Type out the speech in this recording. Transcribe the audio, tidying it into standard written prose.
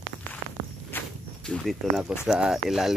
Dito na ako sa ilalim.